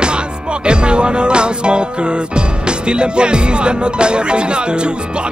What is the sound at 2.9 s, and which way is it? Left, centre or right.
Music, right.